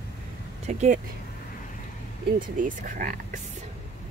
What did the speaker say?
to get into these cracks.